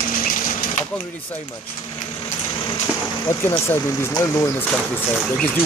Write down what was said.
I can't really say much. What can I say? There's no law in this country, so they just do.